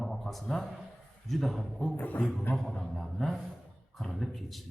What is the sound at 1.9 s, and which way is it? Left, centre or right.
Speech, left.